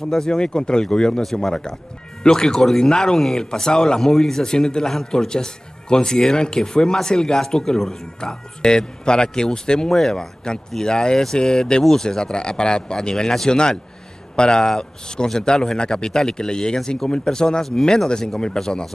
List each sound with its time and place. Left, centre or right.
0.1 s speech: centre